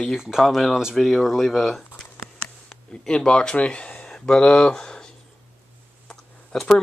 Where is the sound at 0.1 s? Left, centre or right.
Centre.